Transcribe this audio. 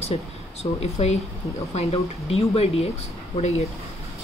That's it. So if I find out du by dx, what I get?